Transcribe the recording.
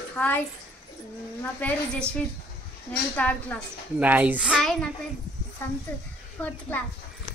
Hi, నా పేరు జస్విత్, నేను third class. Nice. Hi, నా పేరు సంత్, ఫోర్త్ క్లాస్.